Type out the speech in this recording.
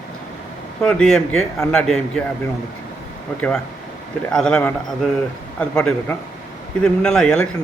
So DMK, அண்ணா DMK அப்படின்னு வந்துடுச்சு. ஓகேவா? சரி, அதெல்லாம் வேண்டாம், அது அது பாட்டு இருக்கட்டும். இது முன்னெல்லாம் எலெக்ஷன்.